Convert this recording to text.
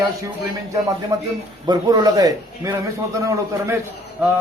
या शिवप्रेमींच्या माध्यमातून भरपूर ओळख आहे. मी रमेश मोतन ओळखतो. रमेश.